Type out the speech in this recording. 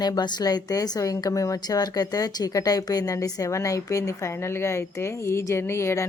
బస్సులు అయితే. సో ఇంకా మేము వచ్చే వరకు అయితే చీకటి అయిపోయిందండి, 7 అయిపోయింది ఫైనల్గా అయితే. ఈ జర్నీ చేయడానికి.